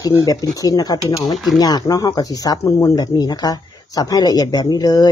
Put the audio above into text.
กินแบบเป็นชิ้นนะคะ พี่น้อง มันกินยากเนาะ เฮาก็สิสับมุนๆ แบบนี้นะคะ สับให้ละเอียดแบบนี้เลย